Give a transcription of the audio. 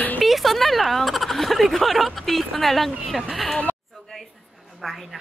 Piso na lang. Siguro, piso na lang siya. So guys, nasa bahay na.